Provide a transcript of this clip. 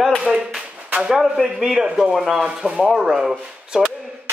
I've got a big meetup going on tomorrow, so I didn't.